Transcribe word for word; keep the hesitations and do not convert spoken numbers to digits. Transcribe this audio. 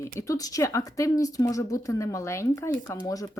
І тут ще активність може бути немаленька, яка може